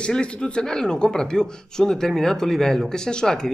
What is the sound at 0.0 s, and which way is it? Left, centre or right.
A man's voice, left.